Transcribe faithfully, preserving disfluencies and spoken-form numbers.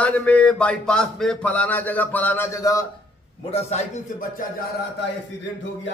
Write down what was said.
में, बाईपास में, फलाना जगह फलाना जगह मोटरसाइकिल से बच्चा जा रहा था, एक्सीडेंट हो गया।